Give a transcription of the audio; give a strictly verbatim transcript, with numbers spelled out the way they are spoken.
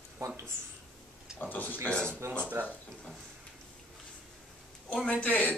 ¿Cuántos? ¿Cuántos esperan? Podemos esperar? Obviamente.